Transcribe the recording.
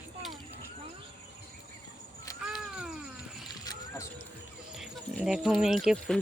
দেখো মেয়েকে ফুল।